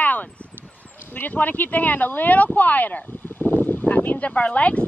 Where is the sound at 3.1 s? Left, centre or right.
Left.